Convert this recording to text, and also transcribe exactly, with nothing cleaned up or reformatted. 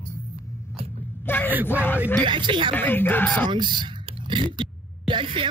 Wait, wait, do you actually have like good songs? Do you actually have